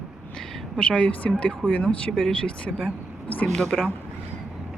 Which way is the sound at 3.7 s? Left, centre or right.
Centre.